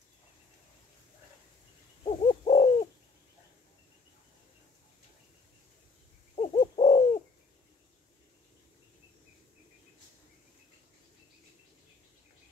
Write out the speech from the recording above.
(no speech)